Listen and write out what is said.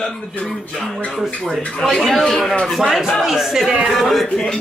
She went this way. Well, you know, once we sit down.